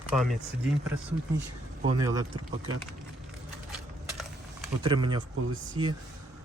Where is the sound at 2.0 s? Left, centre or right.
Centre.